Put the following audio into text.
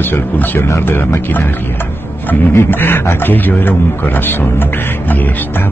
El funcionar de la maquinaria. Aquello era un corazón y estaba.